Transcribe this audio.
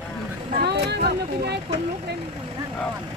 อ๋อมันเป็นไงขนลุกเลย ครับ